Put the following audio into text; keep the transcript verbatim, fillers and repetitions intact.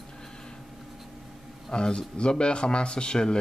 אז זו בערך המסה של.